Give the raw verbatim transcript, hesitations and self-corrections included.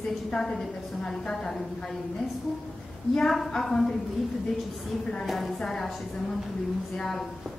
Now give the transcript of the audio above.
Exercitate de personalitatea lui Mihai Eminescu, ea a contribuit decisiv la realizarea așezământului muzeal.